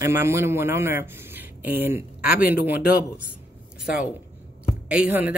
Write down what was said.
And my money went on there, and I've been doing doubles. So $800.